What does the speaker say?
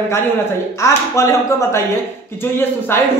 जानकारी होना चाहिए। आप पहले हमको बताइए कि जो ये सुसाइड।